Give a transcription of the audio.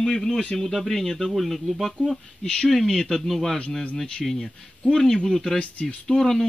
Мы вносим удобрение довольно глубоко, еще имеет одно важное значение. Корни будут расти в сторону.